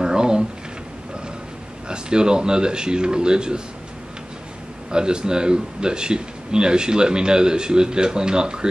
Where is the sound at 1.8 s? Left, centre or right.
Right.